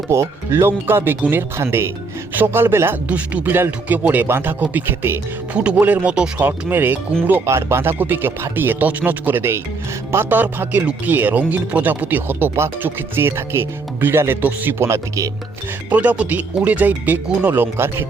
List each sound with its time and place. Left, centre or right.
0.1 s speech: right
3.1 s speech: right
5.5 s speech: centre
7.4 s speech: right
15.9 s speech: right
17.5 s speech: right